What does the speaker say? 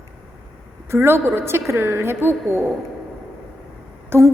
블로그로 체크를 해보고.